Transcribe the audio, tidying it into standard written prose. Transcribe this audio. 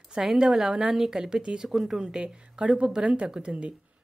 సైంధవ లవణాన్ని కలిపి తీసుకుంటుంటే కడుపుబ్బరం తగ్గుతుంది.